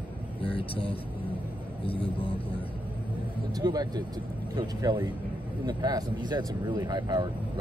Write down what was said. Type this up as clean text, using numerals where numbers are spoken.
Very tough. He's a good ball player. To go back to Coach Kelly, in the past, and he's had some really high-powered